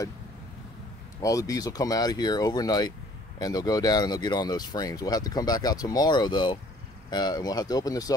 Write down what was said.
All the bees will come out of here overnight and they'll go down and they'll get on those frames. We'll have to come back out tomorrow though, and we'll have to open this up.